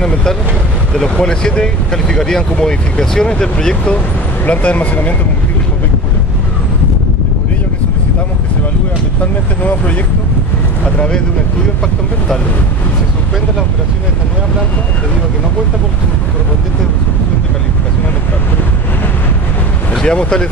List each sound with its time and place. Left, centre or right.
1.1 s speech: left
4.5 s speech: left
9.2 s speech: left
11.0 s speech: left
20.0 s speech: left